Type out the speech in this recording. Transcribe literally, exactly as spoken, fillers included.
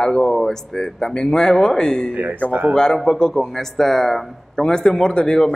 Algo este, también nuevo y, Y ahí está. como Jugar un poco con esta, con este humor, te digo.